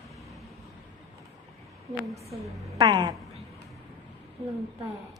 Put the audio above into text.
10 8 18.